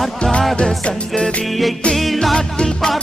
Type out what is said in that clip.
பார்க்காத சங்கதியை கீழ்நாட்டில்.